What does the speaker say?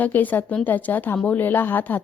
केसातून त्याचा थांबवलेला हात.